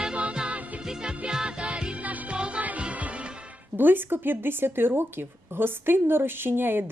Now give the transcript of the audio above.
Вона 75-та рідна школа, рідний дім. Близько 50 років гостинно розчиняє.